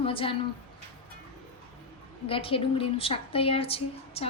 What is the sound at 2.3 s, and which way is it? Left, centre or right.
A woman's voice, centre.